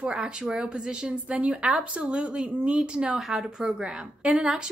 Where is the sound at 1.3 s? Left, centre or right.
Right.